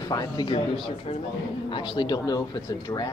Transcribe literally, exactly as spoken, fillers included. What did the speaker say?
Five-figure booster tournament. I actually don't know if it's a draft.